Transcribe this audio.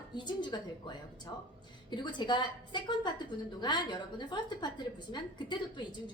이중주가 될 거예요. 그쵸? 그리고 제가 second part 부는 동안 여러분은 first part를 부시면 그때도 또 이중주.